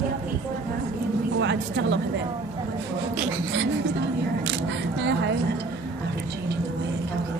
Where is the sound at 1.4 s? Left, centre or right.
Right.